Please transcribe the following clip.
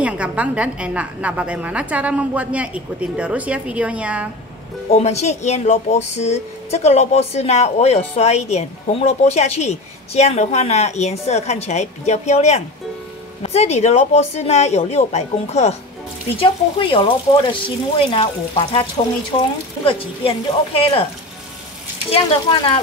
Yang gampang dan enak. Nah, bagaimana cara membuatnya? Ikutin terus ya videonya. 我们先腌萝卜丝，这个萝卜丝呢，我有刷一点红萝卜下去，这样的话呢，颜色看起来比较漂亮。这里的萝卜丝呢有600公克，比较不会有萝卜的腥味呢，我把它冲一冲，冲个几遍就 OK 了。这样的话呢，